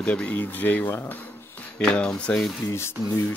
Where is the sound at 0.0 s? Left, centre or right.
Centre.